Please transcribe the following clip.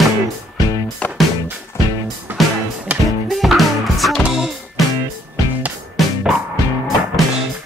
It hit me like a ton.